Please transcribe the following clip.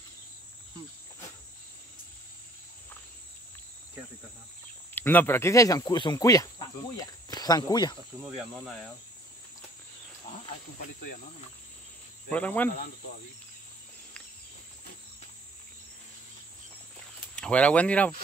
Qué rica está. No, pero aquí sí hay zancuya. Zancuya. Zancuya. Es uno de anona ya. Ah, es un palito de anona, ¿no? Fuera bueno. Está dando todavía. Fuera bueno ir a